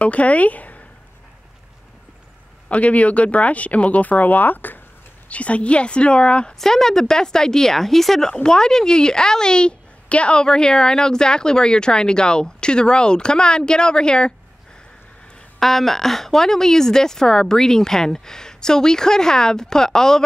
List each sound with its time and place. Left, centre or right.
0.0 s speech: left
2.7 s speech: left
5.3 s speech: left
6.6 s a woman's voice: centre
15.6 s a woman's voice: centre